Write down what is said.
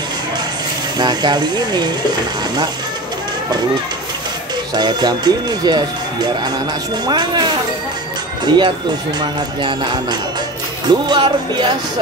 Nah, kali ini anak-anak perlu saya dampingi, Jess, biar anak-anak semangat. Lihat tuh semangatnya anak-anak, luar biasa.